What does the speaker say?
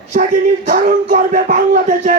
সেটি নির্ধারণ করবে বাংলাদেশের।